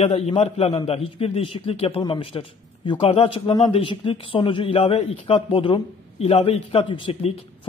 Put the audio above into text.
Ya da imar planında hiçbir değişiklik yapılmamıştır. Yukarıda açıklanan değişiklik sonucu ilave 2 kat bodrum, ilave 2 kat yükseklik,